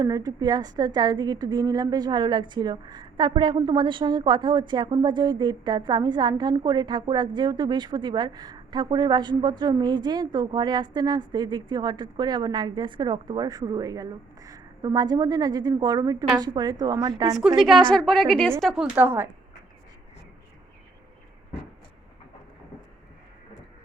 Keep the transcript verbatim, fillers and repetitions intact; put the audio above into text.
একটু পেঁয়াজটা চারিদিকে একটু দিয়ে নিলাম, বেশ ভালো লাগছিল। তারপরে এখন তোমাদের সঙ্গে কথা হচ্ছে, এখন বাজে ওই দেড়টা। তো আমি স্নান টান করে ঠাকুর আজ যেহেতু বৃহস্পতিবার, ঠাকুরের বাসনপত্র মেজে তো ঘরে আসতে না আসতে দেখছি হঠাৎ করে আবার নাক দিয়ে আজকে রক্ত পড়া শুরু হয়ে গেল। তো মাঝে মধ্যে না যেদিন গরম একটু বেশি পড়ে তো আমার ডান স্কুল থেকে আসার পরে আগে ড্রেসটা খুলতে হয়।